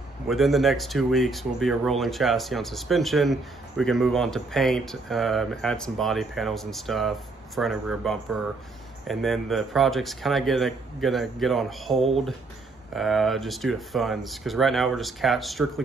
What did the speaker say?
Within the next 2 weeks, we'll be a rolling chassis on suspension. We can move on to paint, add some body panels and stuff, front and rear bumper. And then the project's kind of gonna get on hold just due to funds, because right now we're just strictly